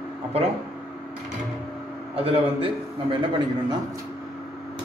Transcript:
அப்புறம் அதில் வந்து நம்ம என்ன பண்ணிக்கணும்னா,